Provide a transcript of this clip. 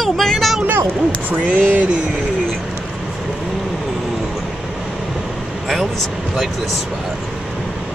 Man, I don't know. Ooh, pretty. Ooh. I always like this spot.